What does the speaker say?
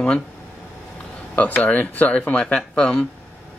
One. Oh, sorry. Sorry for my fat thumb.